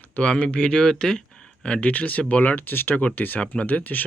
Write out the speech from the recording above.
তো আমি ভিডিওতে ডিটেলসে বলার চেষ্টা করতেছি আপনাদের যে।